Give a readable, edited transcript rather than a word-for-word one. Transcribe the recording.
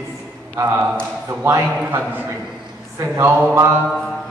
The wine country, Sonoma,